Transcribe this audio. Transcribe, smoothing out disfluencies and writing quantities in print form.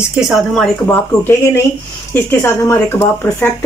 इसके साथ हमारे कबाब टूटेंगे नहीं, इसके साथ हमारे कबाब परफेक्ट।